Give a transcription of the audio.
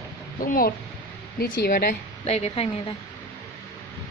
Bước 1, đi chỉ vào đây, đây cái thanh này đây.